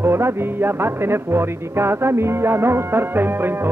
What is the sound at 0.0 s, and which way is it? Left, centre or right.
Music, right.